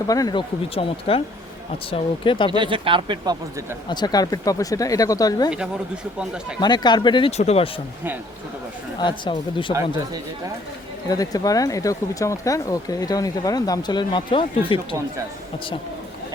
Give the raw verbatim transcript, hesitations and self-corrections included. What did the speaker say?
পারেন, এটাও খুবই চমৎকার। আচ্ছা, ওকে, তারপরে? এটা হচ্ছে কার্পেট পাপোশ যেটা। আচ্ছা, কার্পেট পাপোশ, এটা এটা কত আসবে? এটা বড় দুশো পঞ্চাশ টাকা। মানে কার্পেটেরই ছোট ভার্সন। হ্যাঁ, ছোট ভার্সন। আচ্ছা, ওকে, দুশো পঞ্চাশ। যেটা এটা দেখতে পারেন, এটাও খুবই চমৎকার। ওকে, এটাও নিতে পারেন, দাম চলে মাত্র টু ফিফটি। পঞ্চাশ। আচ্ছা।